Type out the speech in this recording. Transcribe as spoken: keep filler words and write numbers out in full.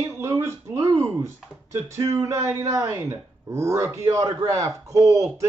Louis Blues to two ninety-nine. Rookie autograph, Colton.